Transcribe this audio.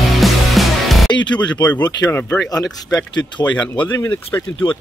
Hey YouTubers, your boy Rook here on a very unexpected toy hunt. Wasn't even expecting to do a